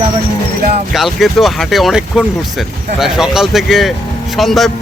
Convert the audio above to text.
কালকে তো হাটে অনেকক্ষণ ঘুরছেন, প্রায় সকাল থেকে সন্ধ্যায়।